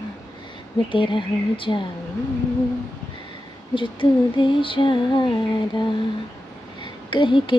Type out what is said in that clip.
मैं तेरा हो जाऊं जो तू दे इशारा, कहीं के।